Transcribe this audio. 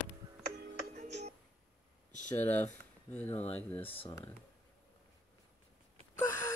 Shut up. I don't like this song.